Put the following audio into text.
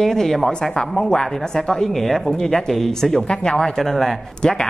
Thì mỗi sản phẩm món quà thì nó sẽ có ý nghĩa cũng như giá trị sử dụng khác nhau ha, cho nên là giá cả.